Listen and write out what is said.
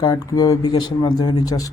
Card কীভাবে বিকাশের মাধ্যমে রিচার্জ।